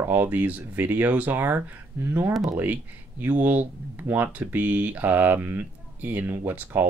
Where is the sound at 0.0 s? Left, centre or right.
Right.